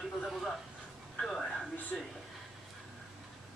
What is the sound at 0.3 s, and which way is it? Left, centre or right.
Speech, centre.